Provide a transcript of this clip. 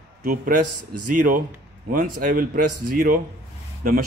to press 0. Once I will press 0, the